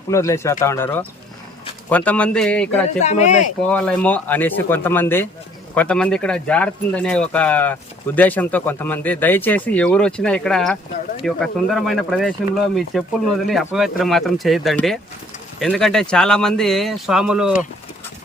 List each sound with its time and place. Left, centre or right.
0.1 s speech: centre
3.0 s speech: left
3.7 s speech: centre